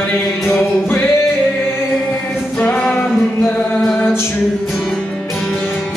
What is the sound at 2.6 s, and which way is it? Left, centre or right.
Music, centre.